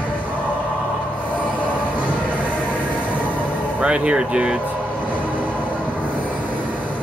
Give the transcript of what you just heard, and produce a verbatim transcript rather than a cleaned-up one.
Right here, dudes.